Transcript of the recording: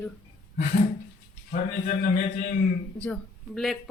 Furniture ને matching. જો, black.